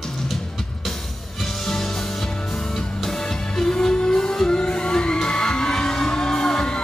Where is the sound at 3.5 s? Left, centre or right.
Centre.